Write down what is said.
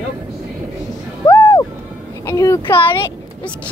Woo! And who caught it was